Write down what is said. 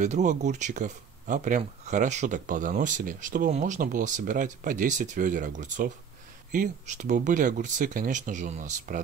Ведру огурчиков, а прям хорошо так плодоносили, чтобы можно было собирать по 10 ведер огурцов. И чтобы были огурцы, конечно же, у нас.